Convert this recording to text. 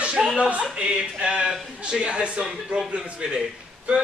She loves it. She has some problems with it.